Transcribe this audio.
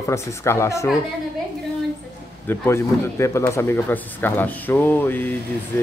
Franciscarla achou. O caderno é bem grande. Depois de muito tempo, a nossa amiga Franciscarla achou e dizer.